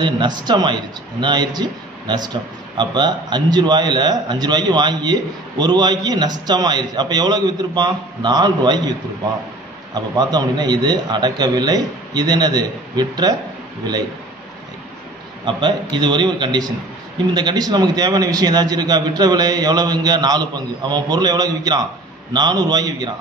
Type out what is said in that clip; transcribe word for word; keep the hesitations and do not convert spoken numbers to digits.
நஷ்டமாயிருச்சு. என்ன ஆயிடுச்சு? நஷ்டம். அப்போ அஞ்சு ரூபாயில் அஞ்சு ரூபாய்க்கு வாங்கி ஒரு ரூபாய்க்கு நஷ்டமாயிருச்சு. அப்போ எவ்வளோக்கு விற்றுருப்பான்? நாலு ரூபாய்க்கு விற்றுருப்பான். அப்போ பார்த்தோம் அப்படின்னா இது அடக்க விலை, இது என்னது? விற்ற விலை. அப்போ இது ஒரே ஒரு கண்டிஷன். இப்போ இந்த கண்டிஷன் நமக்கு தேவையான விஷயம் ஏதாச்சும் இருக்கா? விற்ற விலை எவ்வளவு? இங்கே நாலு பங்கு. அவன் பொருளை எவ்வளோக்கு விற்கிறான்? நானூறுரூவாய்க்கு விற்கிறான்.